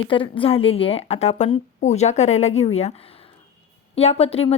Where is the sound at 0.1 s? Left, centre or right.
Left.